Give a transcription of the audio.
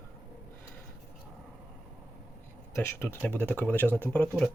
Те, що тут не буде такої величезної температури.